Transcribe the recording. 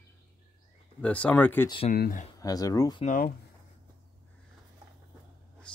The summer kitchen has a roof now.